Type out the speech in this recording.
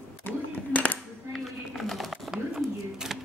口実の負債を入れても世に言う。